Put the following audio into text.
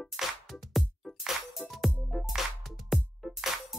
(no speech)